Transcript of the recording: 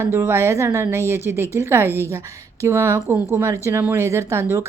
तांदूळ वाया जाणार नाही याची देखील काळजी घ्या. किंवा कुंकुमार्चनामुळे जर तांदूळ.